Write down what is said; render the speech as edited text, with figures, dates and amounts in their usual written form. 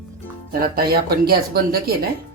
तर आता हे आपण गॅस बंद केलाय.